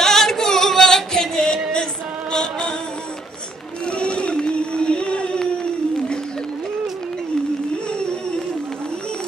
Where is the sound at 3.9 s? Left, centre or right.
Left.